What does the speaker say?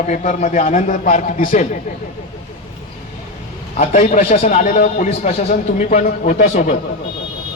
पेपरमध्ये आनंद पार्क दिसेल. आताही प्रशासन आलेलं, पोलीस प्रशासन, तुम्ही पण होता सोबत.